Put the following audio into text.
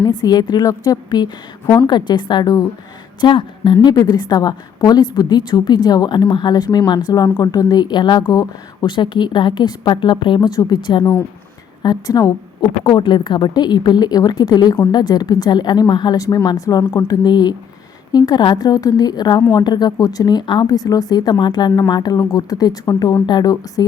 అని సిఐ త్రిలోక్ చెప్పి phone cut చేస్తాడు. చా, నన్నే బెదిరిస్తావా, పోలీస్ బుద్ధి చూపించావు అని మహాలక్ష్మి మనసులో అనుకుంటుంది. ఎలాగో ఉషకి రాకేష్ పట్ల ప్రేమ చూపించాను, అర్చన ఒప్పుకోవట్లేదు కాబట్టి ఈ పెళ్ళి ఎవరికీ తెలియకుండా జరిపించాలి అని మహాలక్ష్మి మనసులో అనుకుంటుంది. ఇంకా రాత్రి అవుతుంది. రాము ఒంటరిగా కూర్చుని ఆఫీసులో సీత మాట్లాడిన మాటలను గుర్తు తెచ్చుకుంటూ ఉంటాడు.